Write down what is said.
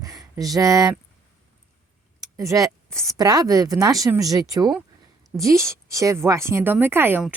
Że sprawy w naszym życiu dziś się właśnie domykają.